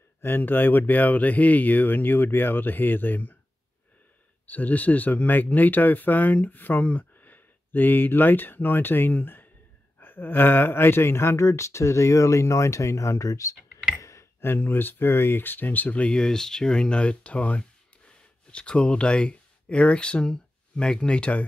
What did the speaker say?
And they would be able to hear you and you would be able to hear them. So this is a magnetophone from the late 1800s to the early 1900s, and was very extensively used during that time. It's called a Ericsson Magneto.